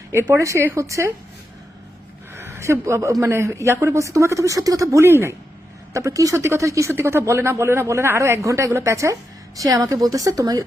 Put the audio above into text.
এরপরে সে হচ্ছে সে মানে ইয়া করে বলছে, তোমাকে তুমি সত্যি কথা বলেই নাই। তারপর কি সত্যি কথা, কি সত্যি কথা বলে না, বলে না, বলে না, আরো 1 ঘন্টা এগুলো পেঁচায়। সে আমাকে বলতেছে তোমার।